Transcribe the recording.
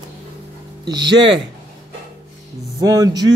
J'ai vendu.